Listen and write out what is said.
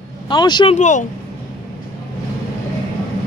I want shrimp roll.